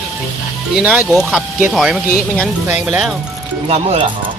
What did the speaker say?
ดีนะไอ้โกขับเกียร์ถอยเมื่อกี้ ไม่งั้นแซงไปแล้ว มึงทำเมื่อเหรอ